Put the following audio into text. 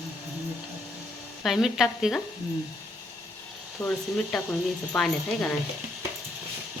मीठ टाकायचं. काय मीठ टाकते का? हम्म. थोडंसं मीठ टाकून घ्यायचं पाण्यात, आहे का नाही?